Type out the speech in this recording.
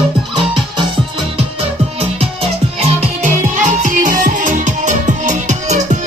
Я выбираю тебя.